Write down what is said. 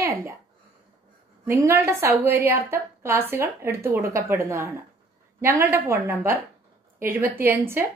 അല്ല. നിങ്ങളുടെ സൗകര്യാർത്ഥം ക്ലാസ്സുകൾ എടുത്തു കൊടുക്കപ്പെടുന്നതാണ്. ഞങ്ങളുടെ ഫോൺ നമ്പർ 75.